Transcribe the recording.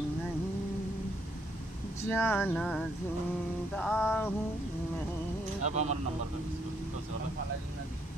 नहीं जाना जिंदा हूँ मैं। अब हमारा नंबर का कौन से वाला?